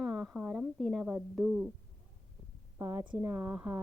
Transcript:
ఆహారం తినవద్దు. పాచిన ఆహారం.